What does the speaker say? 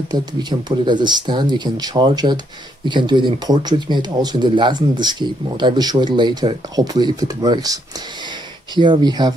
That we can put it as a stand, you can charge it, you can do it in portrait mode, also in the landscape mode. I will show it later, hopefully if it works. Here we have